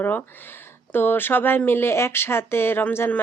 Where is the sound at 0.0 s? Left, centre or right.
Left.